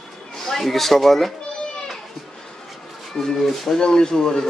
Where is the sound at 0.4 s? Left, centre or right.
Centre.